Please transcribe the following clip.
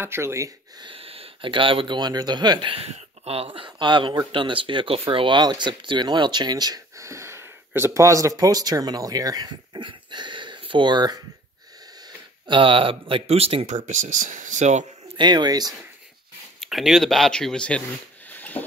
Naturally, a guy would go under the hood. I haven't worked on this vehicle for a while except to do an oil change. There's a positive post terminal here for like boosting purposes. So anyways, I knew the battery was hidden.